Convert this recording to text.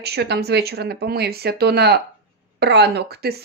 Якщо там з вечора не помився, то на ранок ти.